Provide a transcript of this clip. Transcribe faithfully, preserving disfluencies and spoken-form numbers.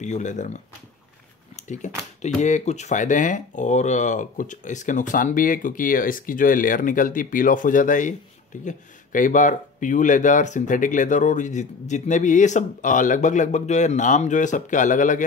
P U leather में, ठीक है। तो ये कुछ फ़ायदे हैं और कुछ इसके नुकसान भी है, क्योंकि इसकी जो है लेयर निकलती, पील ऑफ हो जाता है ये, ठीक है। कई बार P U leather, synthetic leather और जितने भी ये सब लगभग लगभग जो है नाम जो है सबके अलग अलग है।